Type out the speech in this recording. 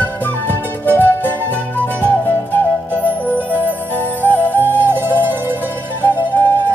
(no speech)